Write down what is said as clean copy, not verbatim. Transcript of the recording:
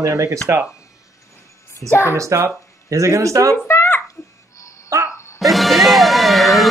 There, make it stop. Is it going to stop? Is it going to stop? Ah, it did!